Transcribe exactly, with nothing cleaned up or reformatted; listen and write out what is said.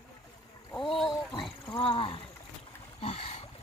Oh my God.